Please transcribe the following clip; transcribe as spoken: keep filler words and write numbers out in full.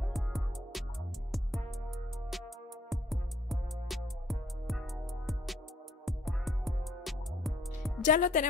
Ya lo tenemos.